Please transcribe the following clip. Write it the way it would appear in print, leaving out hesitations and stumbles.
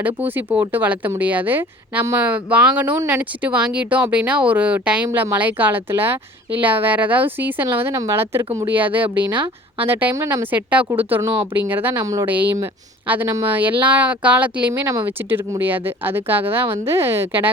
தடுப்பூசி போட்டு வளர்த்த முடியாது. நம்ம வாங்கணும்னு நினச்சிட்டு வாங்கிட்டோம் அப்படின்னா ஒரு டைமில் மழை காலத்தில் இல்லை வேறு ஏதாவது சீசனில் வந்து நம்ம வளர்த்துருக்க முடியாது அப்படின்னா அந்த டைமில் நம்ம செட்டாக கொடுத்துடணும் அப்படிங்கிறது தான் நம்மளோட எய்மு. அது நம்ம எல்லா காலத்துலேயுமே நம்ம வச்சுட்டு இருக்க முடியாது. அதுக்காக தான் வந்து கெடா.